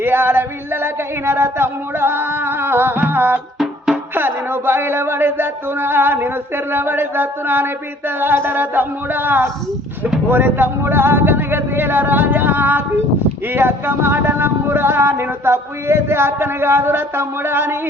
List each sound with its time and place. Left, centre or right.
0.0 s music: right
4.1 s a sound: right
10.2 s speech: right